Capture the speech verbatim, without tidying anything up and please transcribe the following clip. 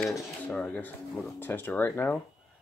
So I guess I'm gonna go test it right now.